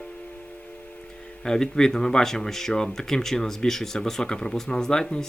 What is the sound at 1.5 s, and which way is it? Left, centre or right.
Speech, centre.